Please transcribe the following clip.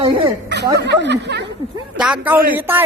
จากเกาหลีใต้